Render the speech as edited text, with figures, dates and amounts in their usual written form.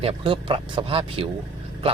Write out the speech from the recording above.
เนี่ยเพื่อปรับสภาพผิวกลับ